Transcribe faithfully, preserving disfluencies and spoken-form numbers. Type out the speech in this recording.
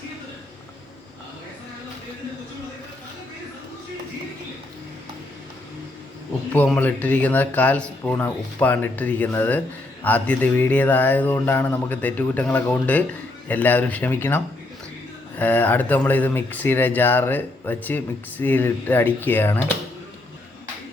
ഉപ്പ് നമ്മൾ ഇട്ടിരിക്കുന്നത് കാൽ സ്പൂണ് ഉപ്പാണ് ഇട്ടിരിക്കുന്നത്. ആദ്യത്തെ വീഡിയോ ആയതുകൊണ്ടാണ് നമുക്ക് തെറ്റുകുറ്റങ്ങളൊക്കെ ഉണ്ട്, എല്ലാവരും ക്ഷമിക്കണം. അടുത്ത് നമ്മളിത് മിക്സിയുടെ ജാറ് വെച്ച് മിക്സിയിലിട്ട് അടിക്കുകയാണ്.